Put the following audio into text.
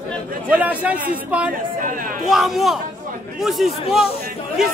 Mo lasinn sispann 3 mwa ou 6 mwa, ki